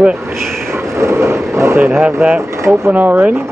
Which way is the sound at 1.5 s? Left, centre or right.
Right.